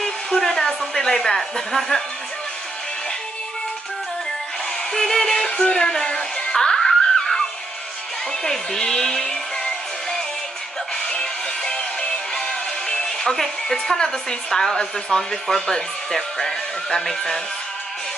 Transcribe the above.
Purara, something like that. Ah! Okay, B. Okay, it's kind of the same style as their songs before, but it's different, if that makes sense.